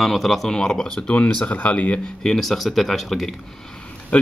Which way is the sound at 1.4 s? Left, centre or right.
Left.